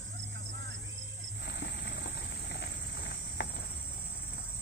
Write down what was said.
(no speech)